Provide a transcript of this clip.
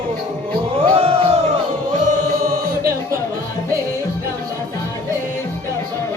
Dumb वाजे, dumb साजे, dumb.